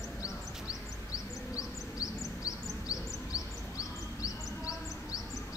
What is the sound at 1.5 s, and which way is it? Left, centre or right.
Bird, left.